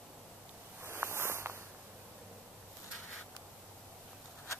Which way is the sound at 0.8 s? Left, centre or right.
Right.